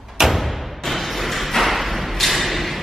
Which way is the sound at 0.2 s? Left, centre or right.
Centre.